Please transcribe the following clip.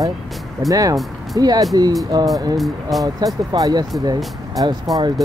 Right? But now, he had to testify yesterday as far as the